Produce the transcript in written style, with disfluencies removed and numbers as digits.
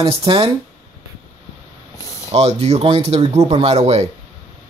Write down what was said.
Minus 10. Oh, you're going into the regrouping right away.